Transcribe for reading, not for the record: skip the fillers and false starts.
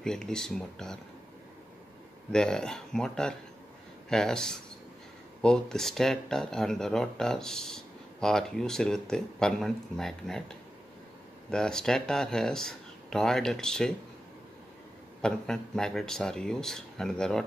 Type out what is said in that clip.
BLDC motor. The motor has both stator and rotors are used with permanent magnet. The stator has toroidal shape, permanent magnets are used, and the rotor